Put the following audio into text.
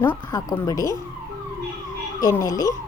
ಹಾಕೊಂಬಿಡಿ ಎಣ್ಣೆಯಲ್ಲಿ.